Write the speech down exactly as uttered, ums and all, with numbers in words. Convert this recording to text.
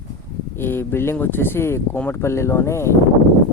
ఈ బిల్డింగ్ వచ్చేసి కోమటిపల్లిలోని.